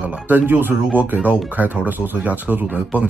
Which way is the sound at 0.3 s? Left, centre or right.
Right.